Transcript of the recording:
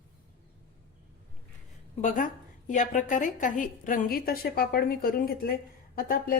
बघा, या प्रकारे काही रंगीत असे पापड मी करून घेतले. आता आपल्याला